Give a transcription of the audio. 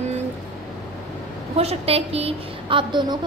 हो सकता है कि आप दोनों को।